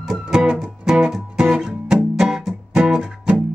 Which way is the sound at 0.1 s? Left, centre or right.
Centre.